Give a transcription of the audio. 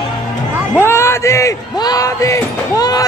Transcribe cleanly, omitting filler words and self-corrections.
Modi Modi Modi.